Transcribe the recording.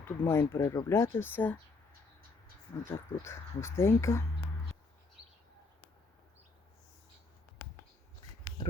Тут маємо переробляти все. Отак тут густенько.